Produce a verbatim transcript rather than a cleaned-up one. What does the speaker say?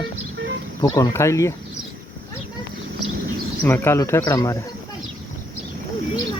ભૂકોને ખાઈ લઈએ. મેં કાલું ઠેકડા મારે.